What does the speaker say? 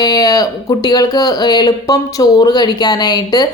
കുട്ടികൾക്ക് എളുപ്പം ചോറ് കഴിക്കാനായിട്ട്.